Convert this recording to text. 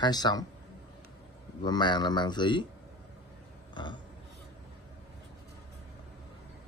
Hai sóng và màng là màng giấy. Đó.